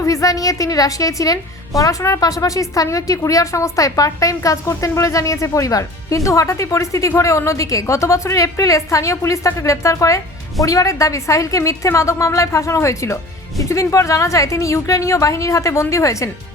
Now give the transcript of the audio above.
Visa নিয়ে তিনি রাশিয়ায় ছিলেন। পড়াশোনার পাশাপাশি স্থানীয় একটি কুরিয়ার সংস্থায় পার্ট টাইম কাজ করতেন বলে জানিয়েছে পরিবার। কিন্তু হঠাৎই পরিস্থিতি ঘোরে অন্যদিকে। গত বছরের এপ্রিলে স্থানীয় পুলিশ তাকে গ্রেপ্তার করে। পরিবারের দাবি, সাহিলকে মিথ্যে মাদক মামলায় ফাঁসানো হয়েছিল। কিছুদিন পর জানা যায় তিনি ইউক্রেনীয় বাহিনীর হাতে বন্দী হয়েছেন।